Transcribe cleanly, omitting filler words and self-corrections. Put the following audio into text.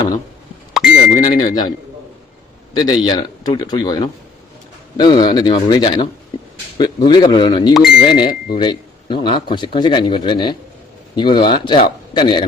မှာနော်ဒီကဘူကနာလေးနဲ့ပြပြီတက်တက်ကြီးကတော့ထိုးထိုးကြည့်ပါနော်တော့အဲ့ဒီမှာဘူရိတ်ကြရင်နော်ဘူရိတ်ကဘယ်လိုလဲနော်ညီကိုတရဲနဲ့ဘူရိတ်နော်ငါခွန်ရှိခွန်ရှိကညီကိုတရဲနဲ့ညီကိုဆိုတာကြောက်ကတ်နေ။